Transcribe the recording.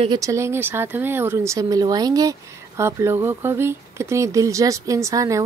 लेके चलेंगे साथ में और उनसे मिलवाएंगे आप लोगों को भी। कितनी दिलचस्प इंसान है।